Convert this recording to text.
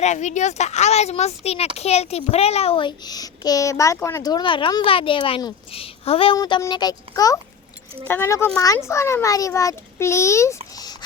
Videos તો આવા જ મસ્તીના ખેલથી ભરેલા હોય કે બાળકોને ધૂળમાં રમવા દેવાનું. હવે હું તમને કંઈક કહું, તમે લોકો માનશો ને મારી વાત, પ્લીઝ?